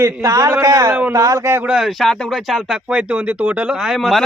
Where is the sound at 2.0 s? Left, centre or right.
Centre.